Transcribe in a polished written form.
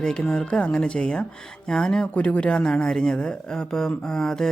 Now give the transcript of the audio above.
ആഗ്രഹിക്കുന്നവർക്ക് അങ്ങനെ ചെയ്യാം. ഞാൻ കുരുകുരാന്നാണ് അരിഞ്ഞത്. അപ്പം അത്.